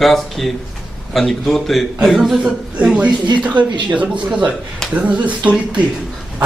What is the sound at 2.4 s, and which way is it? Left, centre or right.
Speech, centre.